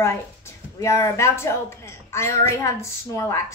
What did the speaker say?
Right, we are about to open it. I already have the Snorlax.